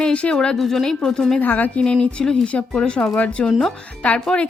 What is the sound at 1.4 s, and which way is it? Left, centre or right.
Speech, left.